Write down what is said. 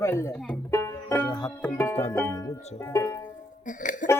হাত তুলতে তাক দিয়ে, বুঝছো?